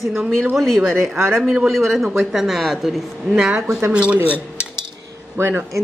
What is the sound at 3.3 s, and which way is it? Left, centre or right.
Speech, centre.